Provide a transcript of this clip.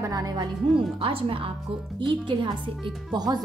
बनाने वाली हूँ। आज मैं आपको ईद के लिहाज से एक बहुत।